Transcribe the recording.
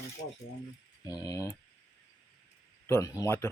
ต้นหัวต้น